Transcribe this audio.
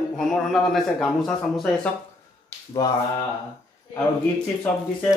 সম্বৰ্ধনা জনাইছে, গামোচা চামোচা এই চব বা আৰু গিফ্ট চিফ্ট চব দিছে।